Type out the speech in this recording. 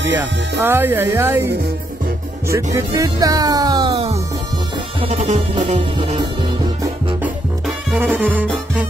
Ay, ay, ay. Chiquitita.